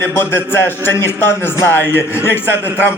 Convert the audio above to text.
Буде, це ще ніхто не знає. Як сяде Трамп.